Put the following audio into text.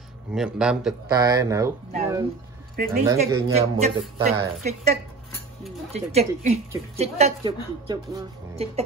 មានដាំទឹកតែនៅ នៅពេលនេះ គេញ៉ាំមួយទឹកតែ ចុចទឹកចុចទឹកចុចទឹក ជុកជុក ចុចទឹក។